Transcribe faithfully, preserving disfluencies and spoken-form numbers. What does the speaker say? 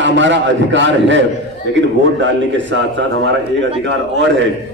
हमारा अधिकार है, लेकिन वोट डालने के साथ साथ हमारा एक अधिकार और है।